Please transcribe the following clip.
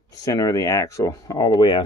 Center of the axle all the way out.